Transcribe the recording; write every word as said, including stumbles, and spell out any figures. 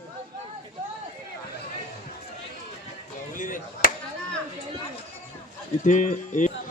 इथे एक.